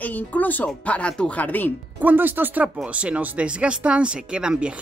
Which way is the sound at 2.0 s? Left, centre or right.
Right.